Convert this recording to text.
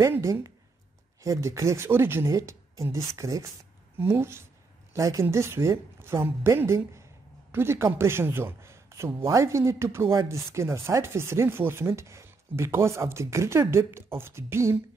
Bending, here the cracks originate, and this cracks moves like in this way from bending to the compression zone. So why we need to provide the skin or sideface reinforcement? Because of the greater depth of the beam.